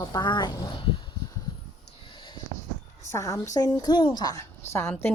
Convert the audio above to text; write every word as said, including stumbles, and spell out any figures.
ต่อไป สามเซนครึ่งค่ะสามเซน